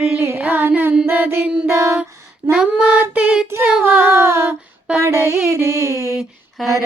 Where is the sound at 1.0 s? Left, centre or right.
Right.